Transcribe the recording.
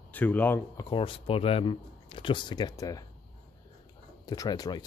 Too long, of course, but just to get the threads right.